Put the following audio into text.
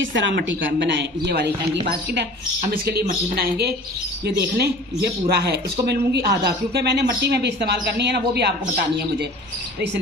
इस तरह मट्टी का बनाएं। ये वाली हैंगिंग बास्केट है, हम इसके लिए मट्टी बनाएंगे। ये देख लें, ये पूरा है, इसको मैं लूँगी आधा, क्योंकि मैंने मट्टी में भी इस्तेमाल करनी है ना, वो भी आपको बतानी है मुझे, तो इसलिए।